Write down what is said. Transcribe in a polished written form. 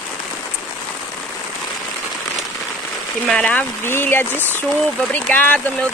Que maravilha de chuva. Obrigada, meu